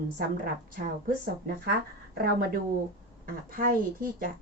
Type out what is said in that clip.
สำหรับชาวพฤษภนะคะ เรามาดูไพ่ที่จะ